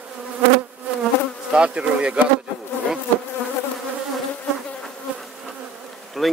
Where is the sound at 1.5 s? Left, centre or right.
Right.